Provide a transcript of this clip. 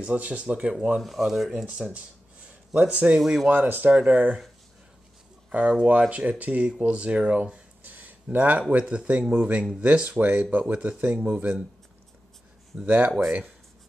Let's just look at one other instance. Let's say we want to start our watch at t equals 0, not with the thing moving this way, but with the thing moving that way.